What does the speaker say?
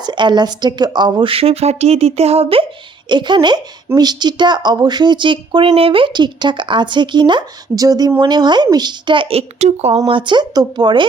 এলাচটাকে অবশ্যই ফাটিয়ে দিতে হবে। এখানে মিষ্টিটা অবশ্যই চেক করে নেবে ঠিকঠাক আছে কি না। যদি মনে হয় মিষ্টিটা একটু কম আছে তো পরে।